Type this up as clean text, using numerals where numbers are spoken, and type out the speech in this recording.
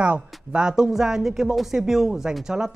Và tung ra những cái mẫu CPU dành cho laptop.